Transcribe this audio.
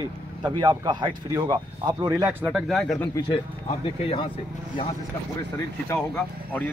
तभी आपका height free होगा। आप लोग रिलैक्स लटक जाएं, गर्दन पीछे। आप देखिए यहाँ से इसका पूरे शरीर खींचा होगा और ये।